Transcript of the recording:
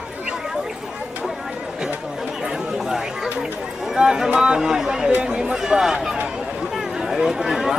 Chudasama Ketanben Himmatbhai.